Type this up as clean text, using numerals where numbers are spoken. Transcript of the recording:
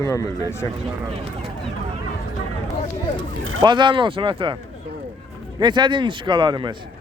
Ömür versin. Bazarın olsun ata. Neçədir indişqalarımız?